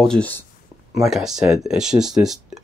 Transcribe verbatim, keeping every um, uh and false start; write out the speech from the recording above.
Just, like I said, it's just this